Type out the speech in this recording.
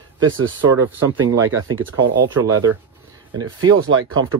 This is sort of something like, I think it's called Ultraleather, and it feels like comfortable.